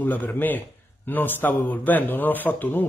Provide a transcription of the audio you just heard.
Nulla per me, non stavo evolvendo, non ho fatto nulla.